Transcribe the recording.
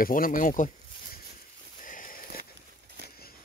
Phone at my uncle.